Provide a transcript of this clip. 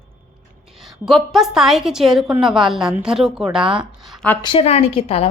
గొప్ప స్థాయికి చేరుకున్న వాళ్ళందరూ కూడా అక్షరానికి తల